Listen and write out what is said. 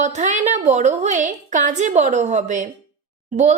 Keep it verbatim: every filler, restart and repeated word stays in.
কথায় না বড় হয়ে কাজে বড় হবে। বল।